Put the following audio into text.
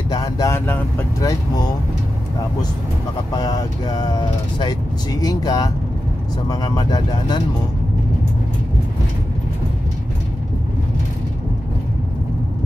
Dahan-dahan lang ang pag-drive mo, tapos makapag sightseeing ka sa mga madadaanan mo.